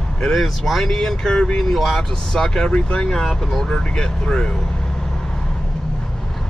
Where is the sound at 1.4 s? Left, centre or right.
Centre.